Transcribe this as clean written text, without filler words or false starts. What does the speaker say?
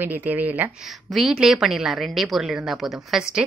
வேண்டிய தேவையில்லை, வீட்டிலேயே பண்ணிடலாம். ரெண்டே பொருள் இருந்தால் போதும். ஃபஸ்ட்டு